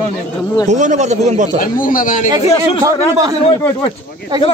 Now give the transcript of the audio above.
फुकाउनु पर्छ, फुकाउनु पर्छ। मुखमा बाँधेको।